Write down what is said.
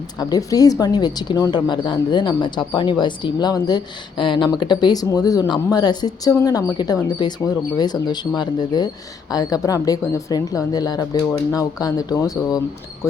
அப்படியே ஃப்ரீஸ் பண்ணி வச்சுக்கணுன்ற மாதிரி தான் இருந்தது. நம்ம சப்பானி பாய்ஸ் டீம்லாம் வந்து நம்மக்கிட்ட பேசும்போது, ஸோ நம்ம ரசித்தவங்க நம்மக்கிட்ட வந்து பேசும்போது ரொம்பவே சந்தோஷமாக இருந்தது. அதுக்கப்புறம் அப்படியே கொஞ்சம் ஃப்ரண்ட்டில் வந்து எல்லோரும் அப்படியே ஒன்றா உட்காந்துட்டோம். ஸோ.